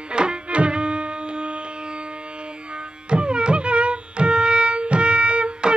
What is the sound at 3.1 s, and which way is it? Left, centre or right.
Music, right.